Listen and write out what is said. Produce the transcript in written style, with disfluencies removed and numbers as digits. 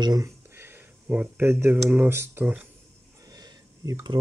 От, 5,90 і.